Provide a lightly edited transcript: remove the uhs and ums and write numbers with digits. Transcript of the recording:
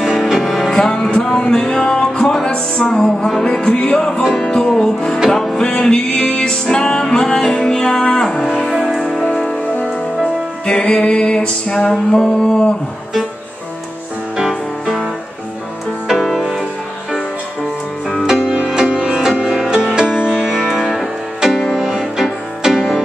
Canta o meu coração, alegria voltou, tão feliz na manhã desse amor.